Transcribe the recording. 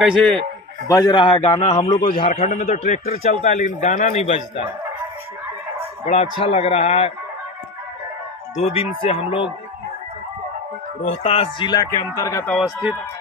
कैसे बज रहा है गाना। हम लोग को झारखंड में तो ट्रैक्टर चलता है लेकिन गाना नहीं बजता है। बड़ा अच्छा लग रहा है। 2 दिन से हम लोग रोहतास जिला के अंतर्गत अवस्थित।